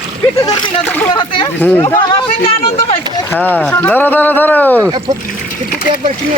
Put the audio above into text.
পিঠে ধরবি না তো হাতে। বাবা আনন্দ পাইছে। হ্যাঁ, ধরো ধরো ধরো। একবার।